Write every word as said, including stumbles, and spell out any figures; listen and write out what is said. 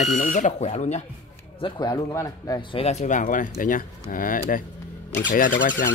Thì nó cũng rất là khỏe luôn nhá. Rất khỏe luôn các bác này. Đây, xoáy ra xoáy vào các bác này. Đây nhá. Đấy, đây. Em xoáy ra cho các bác xem.